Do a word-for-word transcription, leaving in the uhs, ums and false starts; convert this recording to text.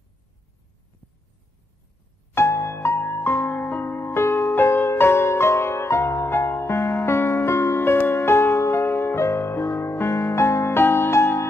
(no speech)